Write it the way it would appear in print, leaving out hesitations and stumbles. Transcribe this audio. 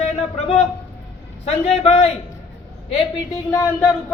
ના પ્રમુખ સંજયભાઈ એ મીટિંગના અંદર.